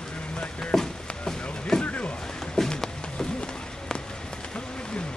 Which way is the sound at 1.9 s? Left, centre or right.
Left.